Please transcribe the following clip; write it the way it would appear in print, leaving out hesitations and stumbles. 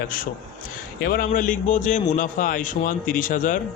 100। এবার আমরা লিখব যে মুনাফা আই সমান 30,000।